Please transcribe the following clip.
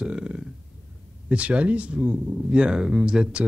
Vous êtes surréaliste ou bien vous êtes